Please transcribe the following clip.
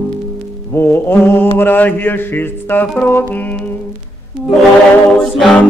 Wo over hier schießt's da Fragen? Was